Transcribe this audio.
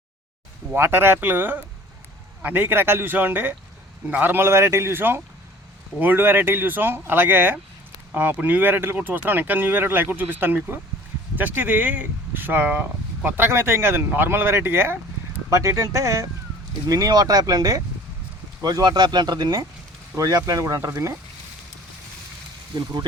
Water Apple అనేక రకాలు చూసామండి. నార్మల్ వెరైటీలు చూసాం, ఓల్డ్ వెరైటీలు చూసాం, అలాగే ఇప్పుడు న్యూ వెరైటీలు కూడా చూస్తున్నాం. ఇంకా న్యూ వెరైటీలు అవి కూడా చూపిస్తాను మీకు. జస్ట్ ఇది కొత్త రకం అయితే ఏం కాదండి, నార్మల్ వెరైటీయే. బట్ ఏంటంటే ఇది మినీ వాటర్ యాపిల్ అండి. రోజు వాటర్ యాపిల్ అంటారు దీన్ని, రోజు యాపిల్ అని కూడా అంటారు దీన్ని. దీని ఫ్రూట్.